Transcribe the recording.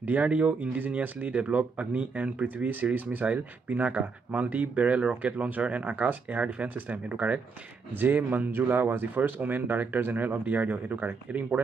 DRDO indigenously developed Agni and Prithvi series missile, Pinaka multi barrel rocket launcher and Akash air defence system. এইটো correct. J Manjula was the first woman Director General of DRDO. এইটো correct. এইটো important.